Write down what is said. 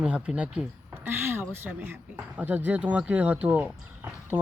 Happy নাকি? হ্যাঁ, অবশ্যই আমি হ্যাপি। আচ্ছা, যে তোমাকে হয়তো।